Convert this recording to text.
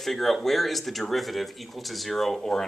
Figure out where is the derivative equal to 0 or